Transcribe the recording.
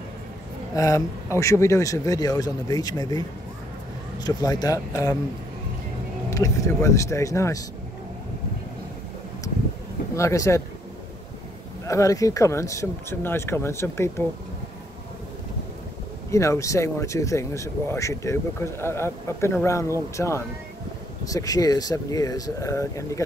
I should be doing some videos on the beach, maybe, stuff like that, if the weather stays nice. Like I said, I've had a few comments, some nice comments, some people, you know, saying one or two things what I should do, because I've been around a long time, 6 years, 7 years, and you get